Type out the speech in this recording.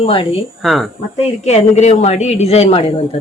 ಮಾಡಿ ಮತ್ತೆ ಇದಕ್ಕೆ ಎನ್ಗ್ರೇವ್ ಮಾಡಿ ಡಿಸೈನ್ ಮಾಡಿರುವಂತದ್ದು.